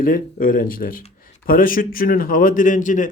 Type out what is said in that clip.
Öğrenciler. Paraşütçünün hava direncini